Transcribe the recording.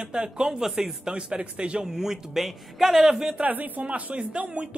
Como vocês estão? Espero que estejam muito bem. Galera, venho trazer informações não muito